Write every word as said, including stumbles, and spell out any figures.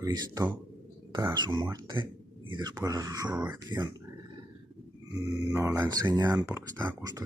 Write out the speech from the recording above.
Cristo tras su muerte y después de su resurrección. No la enseñan porque está custodiada.